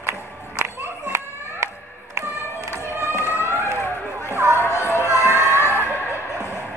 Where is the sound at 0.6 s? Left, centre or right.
Right.